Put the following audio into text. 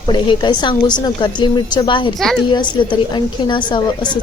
हे काही सांगूच नका. लिमिटच्या बाहेर कितीही असलं तरी आणखीन असावं असं.